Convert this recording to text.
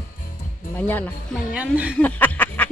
Mañana. Mañana.